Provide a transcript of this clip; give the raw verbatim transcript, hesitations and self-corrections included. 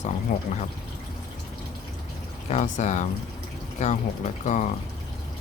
สองหก นะครับ เก้าสาม เก้าหก แล้วก็